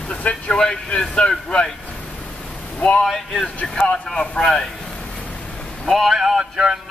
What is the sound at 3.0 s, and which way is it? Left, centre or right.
Speech, centre.